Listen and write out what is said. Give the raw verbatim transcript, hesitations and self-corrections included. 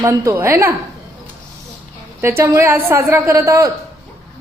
म्हणतो, है ना? त्याच्यामुळे आज साजरा करत आहोत.